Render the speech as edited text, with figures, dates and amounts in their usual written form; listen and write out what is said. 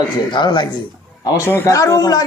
ভালো লাগছে। আমার সঙ্গে কাজ দারুণ।